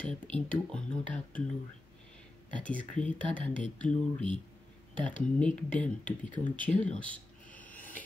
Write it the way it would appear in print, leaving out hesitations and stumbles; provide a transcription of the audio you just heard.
Step into another glory that is greater than the glory that make them to become jealous.